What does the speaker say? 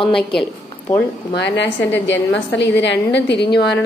തോന്നയ്ക്കൽ. അപ്പോൾ കുമാരനാശാന്റെ ജന്മസ്ഥലം ഇത് രണ്ടും തിരിഞ്ഞു പോകാനുള്ള